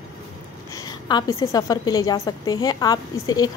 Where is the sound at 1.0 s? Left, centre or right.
Centre.